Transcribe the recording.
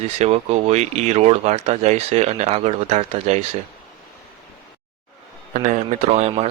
સેવકો હોય એ રોડ વાળતા જાય છે અને આગળ વધારતા જાય છે. અને મિત્રો, અહીંયા.